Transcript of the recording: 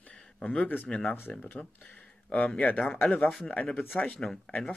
Man möge es mir nachsehen, bitte. Ja, da haben alle Waffen eine Bezeichnung, ein